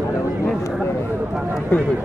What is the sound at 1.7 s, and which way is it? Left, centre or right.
Speech, left.